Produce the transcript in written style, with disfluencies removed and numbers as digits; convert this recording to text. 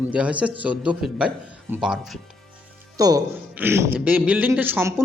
দেওয়া হয়েছে 14 feet by 12 fit. তো বিল্ডিংটি সম্পূর্ণ।